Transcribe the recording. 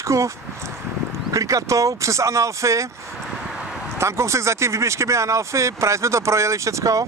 Klikatou přes Analfy. Tam kousek za tím výběžkem je Analfy, právě jsme to projeli všecko.